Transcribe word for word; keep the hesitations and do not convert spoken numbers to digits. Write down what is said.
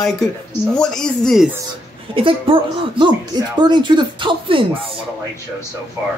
My good, what is this? It's like, bur- look, it's burning through the top fins. Wow, what a light show so far.